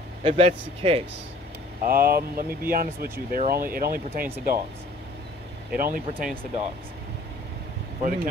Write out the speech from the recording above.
If that's the case. Let me be honest with you. It only pertains to dogs. It only pertains to dogs. For the